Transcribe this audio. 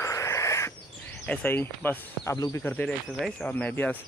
ऐसा ही बस आप लोग भी करते रहे एक्सरसाइज। और मैं भी आज।